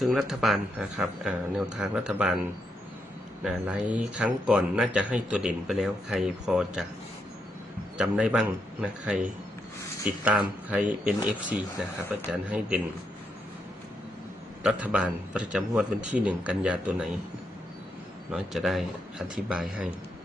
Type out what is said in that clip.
ถึงรัฐบาลนะครับแนวทางรัฐบาล นะไลฟ์ครั้งก่อนน่าจะให้ตัวเด่นไปแล้ว ใครพอจะ จำได้บ้างนะใคร ติดตามใครเป็น FC นะครับอาจารย์ให้เด่น รัฐบาลประจำงวดวันที่ 1 กันยาตัวไหน น้อยจะได้อธิบายให้